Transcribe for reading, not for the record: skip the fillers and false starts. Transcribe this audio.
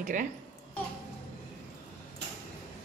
நினைக்கிறேன்.